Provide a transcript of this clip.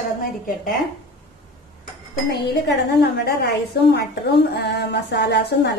കിടന്നിരിക്കട്ടെ. ഇപ്പൊ നെയ്യിൽ കിടന്ന് നമ്മുടെ റൈസും മട്ടറും മസാലാസും നല്ല